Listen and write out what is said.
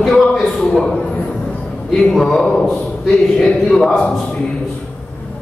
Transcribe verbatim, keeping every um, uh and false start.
Porque uma pessoa, irmãos, tem gente que lasca os filhos.